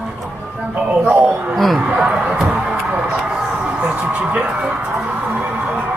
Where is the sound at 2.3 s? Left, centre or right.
Right.